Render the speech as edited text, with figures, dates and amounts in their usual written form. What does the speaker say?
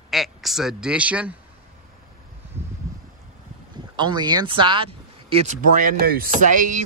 X Edition. On the inside, it's brand new, save